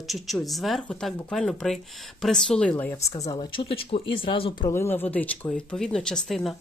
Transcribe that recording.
Чуть-чуть зверху, так буквально присолила, я б сказала, чуточку і зразу пролила водичкою. Відповідно, частина.